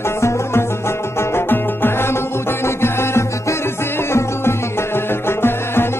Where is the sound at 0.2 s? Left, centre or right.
Left.